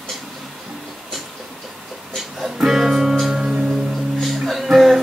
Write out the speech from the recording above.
I never.